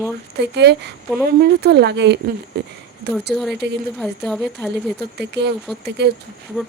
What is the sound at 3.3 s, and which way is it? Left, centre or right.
Speech, centre.